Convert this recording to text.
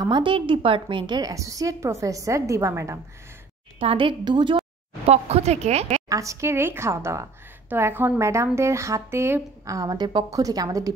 আমাদের ডিপার্টমেন্টের associate professor দিবা ম্যাডাম, তাদের দুজন পক্ষ থেকে আজকের এই খাওয়া দাওয়া। তো এখন ম্যাডামদের হাতে আমাদের পক্ষ থেকে, আমাদের।